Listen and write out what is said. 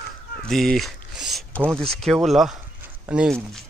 འདི་གོང་དེ་ཁེ་བོ་ལ་ཨ་ནི།